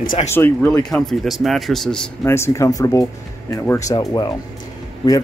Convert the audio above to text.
It's actually really comfy. This mattress is nice and comfortable and it works out well. We have